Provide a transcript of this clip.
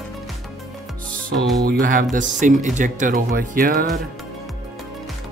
So you have the SIM ejector over here.